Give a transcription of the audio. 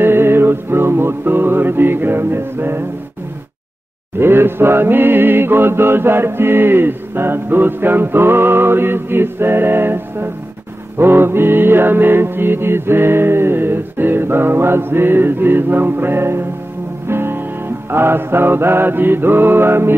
Os promotor de grandes festas, berço amigo dos artistas, dos cantores de seresta, ouvia mente dizer, ser bom às vezes não presta. A saudade do amigo.